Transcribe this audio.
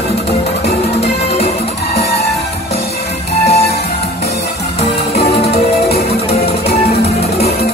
(no speech)